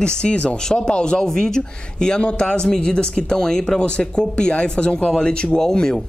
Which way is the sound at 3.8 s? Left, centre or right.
Left.